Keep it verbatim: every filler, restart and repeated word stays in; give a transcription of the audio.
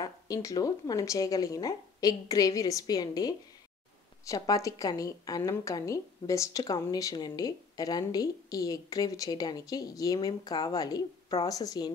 ఇంట్లో మనం చేయగలిగిన egg gravy recipe అండి. చపాతీకి కానీ అన్నం కానీ బెస్ట్ కాంబినేషన్ అండి. రండి, ఈ ఎగ్ గ్రేవీ చేయడానికి ఏమేం కావాలి, ప్రాసెస్ ఏంటి.